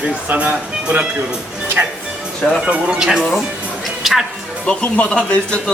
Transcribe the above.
Sana bırakıyorum. Ket. Şerefle gurur duyuyorum. Ket. Dokunmadan Veysel.